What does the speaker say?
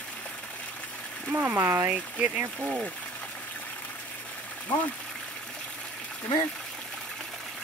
Come on, Molly. Get in your pool. Come on. Come here.